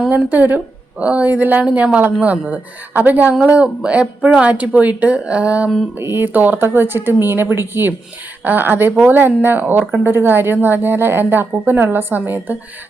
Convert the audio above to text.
അങ്ങനത്തെ ഒരു ഇതിലാണ് ഞാൻ വളർന്നു വന്നത്. അപ്പം ഞങ്ങൾ എപ്പോഴും ആറ്റിൽ പോയിട്ട് ഈ തോർത്തൊക്കെ വെച്ചിട്ട് മീനെ പിടിക്കുകയും, അതേപോലെ തന്നെ ഓർക്കേണ്ട ഒരു കാര്യം എന്ന് പറഞ്ഞാൽ എന്റെ അപ്പൂപ്പനുള്ള സമയത്ത്.